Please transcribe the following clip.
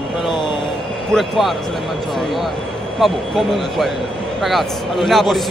Però pure qua se l'è mangiato, sì. Vabbè, comunque, ragazzi, allora, il Napoli si